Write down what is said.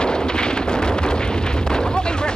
I'm looking for a